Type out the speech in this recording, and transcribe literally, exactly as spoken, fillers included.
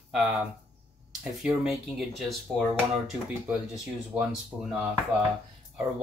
Um, if you're making it just for one or two people, just use one spoon of uh, or.